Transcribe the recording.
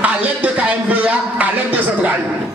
A lèd de KMVA, a lèd de Zantray.